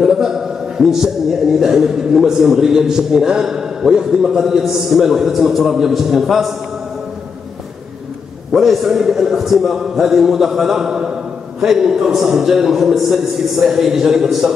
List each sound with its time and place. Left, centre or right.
0.0 s a man's voice: centre
8.5 s a man's voice: centre